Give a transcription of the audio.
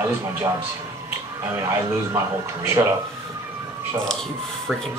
I lose my job, Steven. I mean, I lose my whole career. Shut up. Shut up. You freaking.